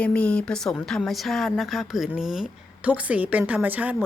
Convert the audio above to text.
มีผสมธรรมชาตินะคะ ผืนนี้ทุกสีเป็นธรรมชาติหมด